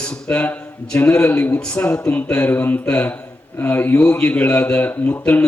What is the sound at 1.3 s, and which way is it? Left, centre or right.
A man's voice, left.